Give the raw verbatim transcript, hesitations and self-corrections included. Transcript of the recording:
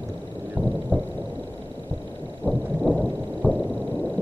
Лет.